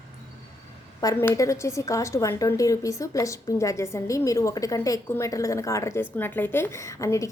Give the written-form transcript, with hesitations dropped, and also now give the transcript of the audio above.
Per metre వచ్చేసి cost 120 rupees plus shipping charges అండి. మీరు ఒకటి కంటే ఎక్కువ మీటర్లు కనుక ఆర్డర్ చేసుకున్నట్లయితే అన్నిటికీ.